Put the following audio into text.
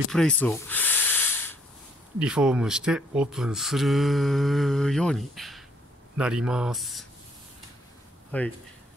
プレイスをリフォームしてオープンするようになります。はい。